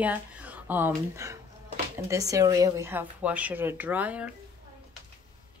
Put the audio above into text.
In this area we have washer and dryer.